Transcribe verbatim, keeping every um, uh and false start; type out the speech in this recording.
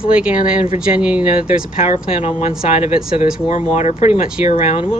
Lake Anna in Virginia, you know there's a power plant on one side of it, so there's warm water pretty much year round.